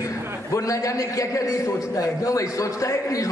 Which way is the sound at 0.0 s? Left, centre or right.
Left.